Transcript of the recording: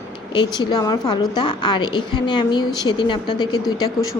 এই ছিল আমার ফালুদা। আর এখানে আমি সেদিন আপনাদেরকে দুইটা কুসুম।